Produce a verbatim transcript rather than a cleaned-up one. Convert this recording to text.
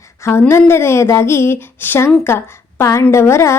ಹನ್ನೊಂದನೆಯದಾಗಿ ಶಂಖ, ಪಾಂಡವರ.